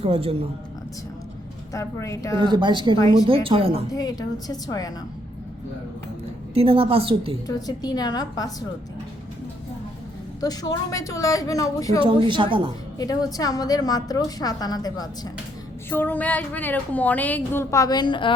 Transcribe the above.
করার জন্য। আচ্ছা, তারপরে এটা এটা হচ্ছে 22 ক্যারেটের মধ্যে 6 আনা। মধ্যে এটা হচ্ছে 6 আনা। 3 আনা 5 রতি। এটা হচ্ছে 3 আনা 5 রতি। তো শোরুমে চলে আসবেন অবশ্যই। এটা হচ্ছে only 7 আনা। এটা হচ্ছে আমাদের মাত্র 7 আনাতে পাচ্ছেন। শোরুমে আসবেন, এরকম অনেক দুল পাবেন।